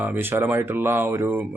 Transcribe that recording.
വിശാലമായിട്ടുള്ള ഒരു